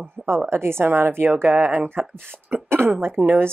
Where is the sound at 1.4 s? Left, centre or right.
Right.